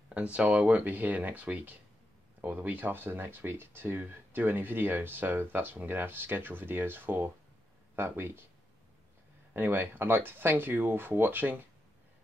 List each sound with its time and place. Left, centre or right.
0.1 s speech: centre; by 8.5 s right
9.5 s speech: right